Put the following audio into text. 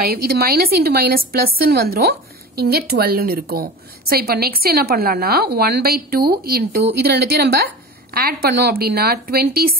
இது minus into minus பிளஸ்ன்னு வந்துடும். இங்கே 12ன்னு இருக்கும். ஸோ இப்போ நெக்ஸ்ட் என்ன பண்ணலாம்னா 1 by 2 into இது ரெண்டுத்தையும் நம்ம ஆட் பண்ணோம் அப்படின்னா 20.